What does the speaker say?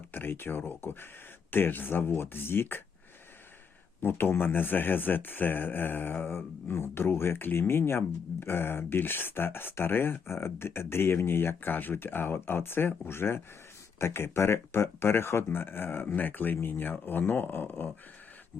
Третього року. Теж завод ЗІК. Ну, то в мене ЗГЗ це ну, друге клейміння, більш старе, древнє, як кажуть, а оце вже таке переходне клейміння. Воно.